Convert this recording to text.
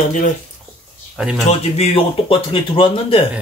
아니라 아니면 저 집이 요거 똑같은 게 들어왔는데.